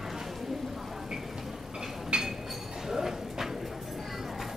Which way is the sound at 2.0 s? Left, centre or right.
Centre.